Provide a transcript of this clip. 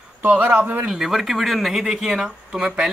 तो अगर आपने मेरे लिवर की वीडियो नहीं देखी है ना, तो मैं पहले